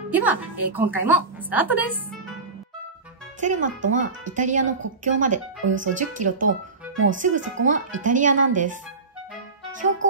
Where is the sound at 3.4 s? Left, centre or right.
Centre.